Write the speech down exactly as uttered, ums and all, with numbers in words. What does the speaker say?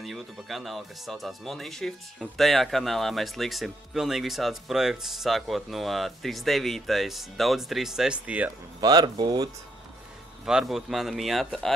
YouTube kanālu, kas saucās Money Shifts. Un tajā kanālā mēs liksim pilnīgi visādus projektus, sākot no trīs devītais, daudz trīs sestie, varbūt, varbūt mana Miata.